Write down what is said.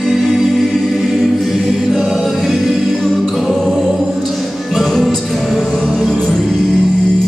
In a hill called Mount Calvary.